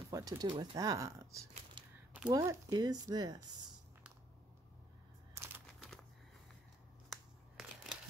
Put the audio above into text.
What to do with that. What is this?